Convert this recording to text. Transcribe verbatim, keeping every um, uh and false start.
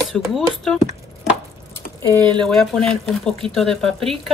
Su gusto. Eh, le voy a poner un poquito de paprika.